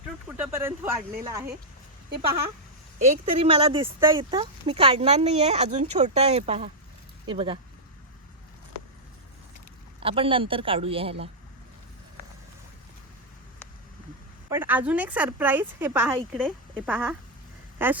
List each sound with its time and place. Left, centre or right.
0.3 s speech: centre
3.0 s speech: centre
10.0 s speech: centre
14.5 s speech: centre